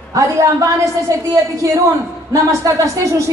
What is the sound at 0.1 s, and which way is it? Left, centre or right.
A man's voice, right.